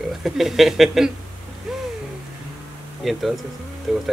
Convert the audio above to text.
Y entonces, ¿te gustaría?